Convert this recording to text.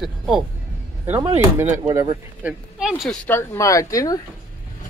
Oh, and I'm already a minute, whatever. And I'm just starting my dinner.